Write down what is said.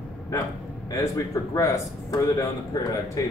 Now, as we progress further down the periodic table,